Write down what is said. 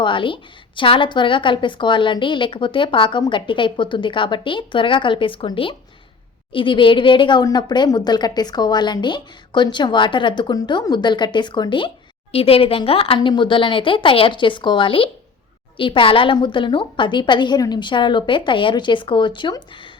చాలా త్వరగా కలిపేసుకోవాలండి, లేకపోతే పాకం గట్టిగా అయిపోతుంది కాబట్టి త్వరగా కలిపేసుకోండి. ఇది వేడివేడిగా ఉన్నప్పుడే ముద్దలు కట్టేసుకోవాలండి. కొంచెం వాటర్ అద్దుకుంటూ ముద్దలు కట్టేసుకోండి. ఇదే విధంగా అన్ని ముద్దలను అయితే తయారు చేసుకోవాలి. ఈ పేలాల ముద్దలను 10-15 నిమిషాల లోపే తయారు చేసుకోవచ్చు.